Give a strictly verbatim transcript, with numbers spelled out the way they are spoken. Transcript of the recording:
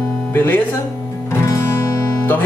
Beleza? Então